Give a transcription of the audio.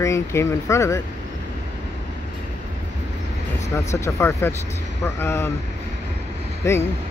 Train came in front of it. It's not such a far-fetched thing.